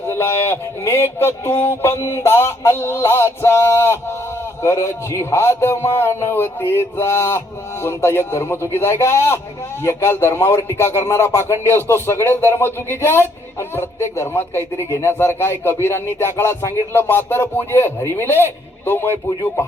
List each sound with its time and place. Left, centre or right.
0.1 s speech: left